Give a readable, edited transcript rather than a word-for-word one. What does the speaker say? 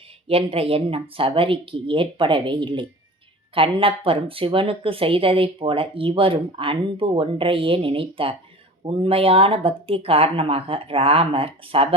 என்ற எண்ணம் சபரிக்கு ஏற்படவே இல்லை. கண்ணப்பரும் சிவனுக்கு செய்ததைப் போல இவரும் அன்பு ஒன்றையே நினைத்தார். உண்மையான பக்தி காரணமாக ராமர்.